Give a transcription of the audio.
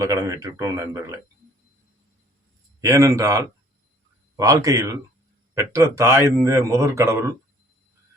கடமைப்பட்டிருக்கிறோம் நண்பர்களே. ஏனென்றால் வாழ்க்கையில் பெற்ற தாய் முதல் கடவுள்.